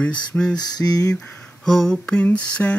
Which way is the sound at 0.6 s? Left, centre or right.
Left.